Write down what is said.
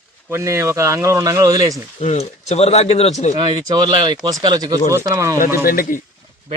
కొన్ని ఒక అంగళం 2 అంగళం వదిలేసినాయి. చివరి దాకా గింజలు వచ్చినాయి. ఇది చివరిలో కోసకాలు వచ్చి చూస్తున్నా మనం. ప్రతి బెండకి.